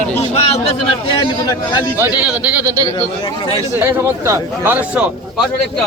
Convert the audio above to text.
মাল বেচে না, টেয়া নিব না খালি। 150, 1200, 1200 টাকা।